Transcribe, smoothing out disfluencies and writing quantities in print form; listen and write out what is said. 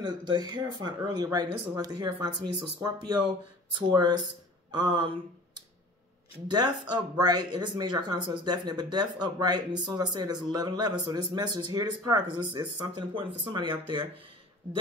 The Hierophant earlier, right? And this looks like the Hierophant to me. So Scorpio, Taurus, Death upright, and this major arcana, so it's definite, but death upright, and as soon as I say it, it's 11:11. So this message, hear this part, because it's something important for somebody out there.